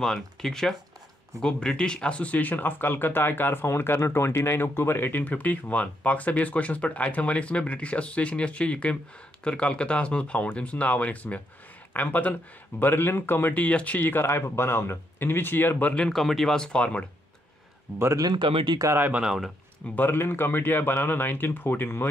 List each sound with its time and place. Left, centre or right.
0.0 s speech: centre; by 15.9 s left
16.1 s speech: centre
18.1 s speech: right
18.9 s speech: right
19.2 s speech: centre
20.0 s speech: left